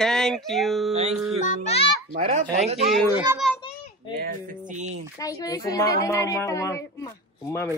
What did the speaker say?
Thank you. Thank you. Thank you. Yeah, 16. Umma, Umma, Umma, Umma. Umma.